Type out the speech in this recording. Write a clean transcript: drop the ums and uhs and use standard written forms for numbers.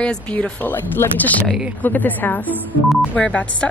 Area is beautiful. Like, let me just show you. Look at this house. We're about to start.